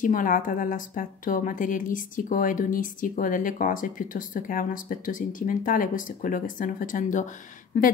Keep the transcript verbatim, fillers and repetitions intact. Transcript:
Stimolata dall'aspetto materialistico, edonistico delle cose piuttosto che a un aspetto sentimentale. Questo è quello che stanno facendo vedere.